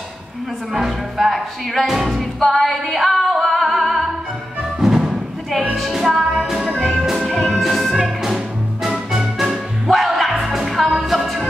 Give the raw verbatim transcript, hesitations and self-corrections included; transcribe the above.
As a matter of fact, she rented by the hour. The day she died, the neighbors came to snicker. Well, that's what comes of too